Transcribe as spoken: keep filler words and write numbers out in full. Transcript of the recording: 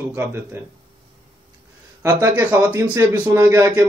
कर देते हैं। हत्ता कि ख़वातीन से भी सुना गया कि।